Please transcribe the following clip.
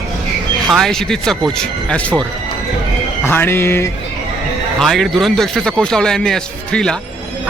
हा आहे क्षितिजचा coach S4 आणि हा इकडे दुरंतो एक्सप्रेसचा कोच लावला यांनी S3ला.